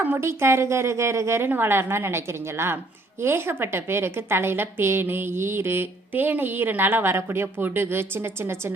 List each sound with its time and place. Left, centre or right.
0.2 s a woman's voice: right